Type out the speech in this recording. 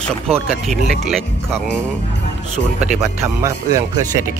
สมโภชกฐินเล็กๆของ ศูนย์ปฏิบัติธรรมมาบเอื้องเพื่อเศรษฐ